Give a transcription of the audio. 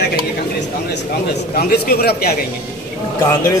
कहेंगे कांग्रेस कांग्रेस कांग्रेस कांग्रेस के ऊपर आप क्या कहेंगे? कांग्रेस।